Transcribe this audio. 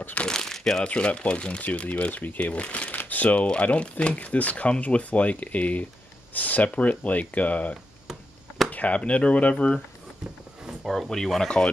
But yeah, that's where that plugs into, the USB cable. So I don't think this comes with like a separate like cabinet or whatever, or what do you want to call it?